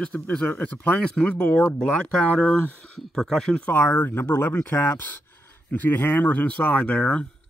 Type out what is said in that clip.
It's a plain smooth bore, black powder, percussion fired, number 11 caps. You can see the hammers inside there.